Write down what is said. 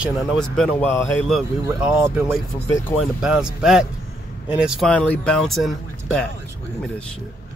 I know it's been a while. Hey, look, we were all been waiting for Bitcoin to bounce back, and it's finally bouncing back. Give me this shit.